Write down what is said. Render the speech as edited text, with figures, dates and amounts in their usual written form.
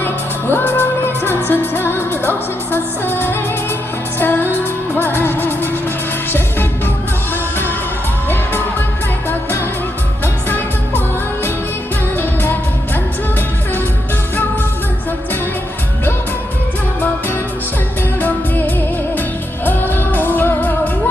ว่าเราได้ทำสุดทางโลกฉันสดใส ทั้งวัน ฉันนั้นผู้คนมากมายไม่รู้ว่าใครต่อใครทั้งซ้ายทั้งขวายิ้มให้กันและกันทุกครั้งก็เพราะว่ามันสุขใจรู้ไหมที่เธอบอกกันฉันอารมณ์ดี โอ้